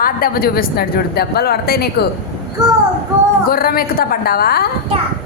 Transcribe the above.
దెబ్బ చూపిస్తున్నాడు చూడు, దెబ్బలు పడతాయి నీకు. గుర్రం ఎక్కుతా పడ్డావా?